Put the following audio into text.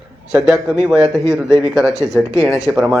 सध्या कमी वयातही हृदयविकाराचे झटके येण्याचे प्रमाण.